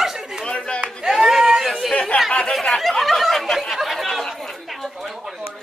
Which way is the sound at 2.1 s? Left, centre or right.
Left.